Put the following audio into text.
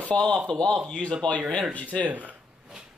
Fall off the wall if you use up all your energy, too.